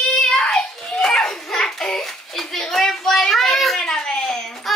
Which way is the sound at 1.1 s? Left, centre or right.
Centre.